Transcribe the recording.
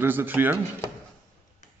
Is dit vir jou?